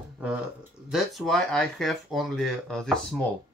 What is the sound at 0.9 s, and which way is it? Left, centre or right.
Speech, centre.